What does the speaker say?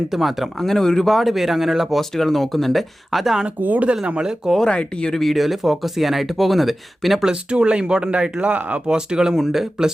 മാത്രം. അങ്ങനെ ഒരുപാട് പേര് അങ്ങനെയുള്ള പോസ്റ്റുകൾ നോക്കുന്നുണ്ട്. അതാണ് കൂടുതൽ നമ്മൾ കോറായിട്ട് ഈ ഒരു വീഡിയോയിൽ ഫോക്കസ് ചെയ്യാനായിട്ട് പോകുന്നത്. പിന്നെ +2 ഉള്ള ഇമ്പോർട്ടന്റ് ആയിട്ടുള്ള പോസ്റ്റുകളും ഉണ്ട്. പ്ലസ്